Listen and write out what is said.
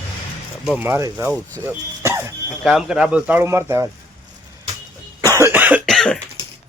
મારે જવું જ છે. કામ કર, આ બધું તાળું મારતા હાલ.